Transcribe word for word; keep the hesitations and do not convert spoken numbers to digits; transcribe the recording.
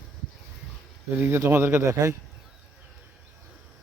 এদিকে তোমাদেরকে দেখাই।